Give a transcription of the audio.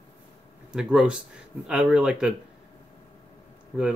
The gross. I really like the.